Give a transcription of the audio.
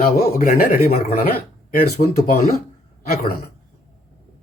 ನಾವು ಒಗ್ಗರಣೆ ರೆಡಿ ಮಾಡ್ಕೊಳ್ಳೋಣ. 2 ಸ್ಪೂನ್ ತುಪ್ಪವನ್ನು ಹಾಕೊಳ್ಳೋಣ.